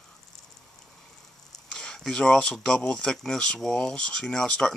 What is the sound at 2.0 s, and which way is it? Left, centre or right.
Speech, centre.